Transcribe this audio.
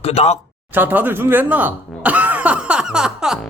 끄덕. 자, 다들 준비했나?